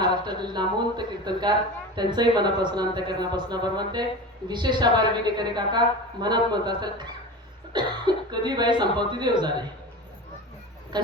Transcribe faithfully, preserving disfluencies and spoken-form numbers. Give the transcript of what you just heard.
महाराष्ट्रातील नामवंत कीर्तनकार, त्यांचंही मनापासून अंतकरणापासून आभार मानते. विशेष आभार विनेकरी काका. मनात म्हणत असेल, कधी बाई संपवती देव जाणे.